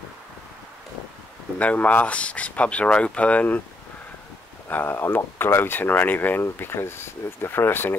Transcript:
No masks, pubs are open. I'm not gloating or anything, because the first thing